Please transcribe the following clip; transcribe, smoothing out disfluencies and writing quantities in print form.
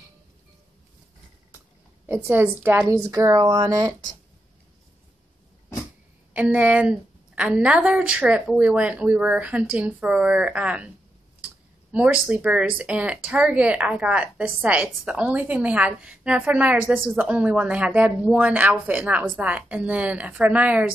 It says Daddy's Girl on it. And then another trip we went, we were hunting for more sleepers, and at Target I got this set. It's the only thing they had. Now at Fred Meyer's, this was the only one they had. They had one outfit, and that was that. And then at Fred Meyer's,